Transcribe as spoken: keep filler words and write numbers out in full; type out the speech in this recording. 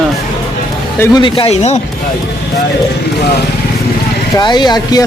এগুলি কাই না? কাই আর কি?